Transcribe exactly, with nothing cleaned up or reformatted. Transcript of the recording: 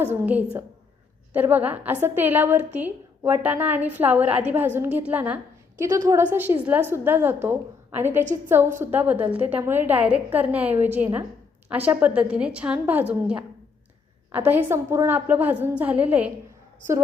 भाजून घ्यायचं. तर बघा, असं तेलावरती वाटाणा आणि फ्लावर आधी भाजून घेतला ना की तो थोडासा शिजलासुद्धा जातो आणि त्याची चवसुद्धा बदलते. त्यामुळे डायरेक्ट करण्याऐवजी ना अशा पद्धतीने छान भाजून घ्या. आता हे संपूर्ण आपलं भाजून झालेलं आहे. सुरुवात.